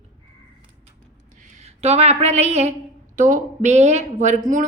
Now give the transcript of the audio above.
તો હવે આપણે લઈએ તો બે વર્ગમૂળ.